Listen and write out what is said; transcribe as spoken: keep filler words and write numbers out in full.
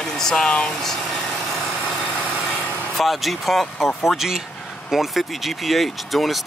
Sounds. five G pump or four G, one fifty G P H doing its